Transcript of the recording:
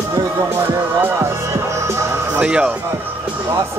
Say yo.